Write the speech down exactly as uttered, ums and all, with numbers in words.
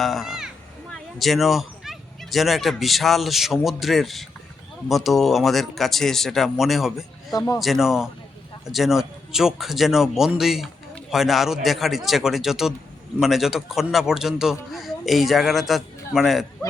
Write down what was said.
যেন যেন একটা বিশাল সমুদ্রের মতো আমাদের কাছে সেটা মনে হবে, যেন যেন চোখ যেন বন্ধই হয় না, আরও দেখার ইচ্ছা করে। যত মানে যতক্ষণ না পর্যন্ত এই জায়গাটা মানে।